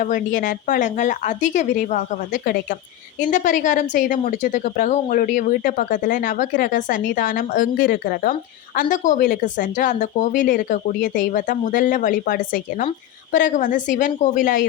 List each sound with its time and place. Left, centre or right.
0.0 s a woman's voice: left